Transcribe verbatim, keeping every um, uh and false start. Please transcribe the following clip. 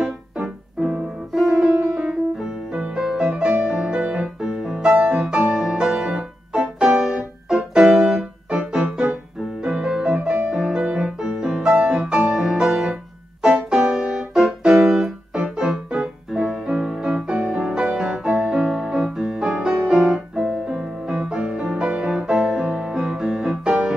(no speech)